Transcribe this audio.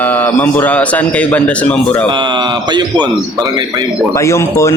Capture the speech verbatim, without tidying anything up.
Mamburao, saan kayo banda sa Mamburao? Ah, Payumpon, Barangay Payumpon. Payumpon.